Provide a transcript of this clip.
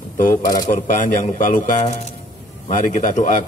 Untuk para korban yang luka-luka, mari kita doakan.